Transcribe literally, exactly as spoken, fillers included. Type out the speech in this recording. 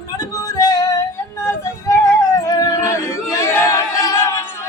நடுங்குதே, என்ன செய்வேன்?